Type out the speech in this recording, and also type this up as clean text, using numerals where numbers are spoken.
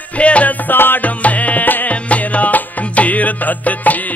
फिर साड़ में मेरा धीर धज।